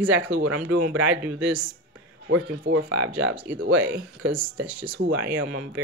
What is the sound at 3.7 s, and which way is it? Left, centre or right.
Speech, centre.